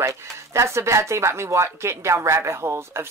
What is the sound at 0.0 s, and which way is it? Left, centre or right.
Speech, right.